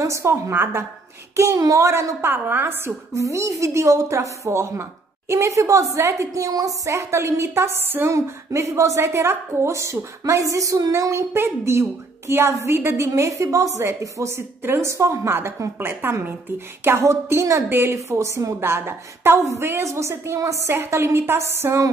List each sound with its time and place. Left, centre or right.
0.0 s a woman's voice: right
3.1 s a woman's voice: right
8.1 s a woman's voice: right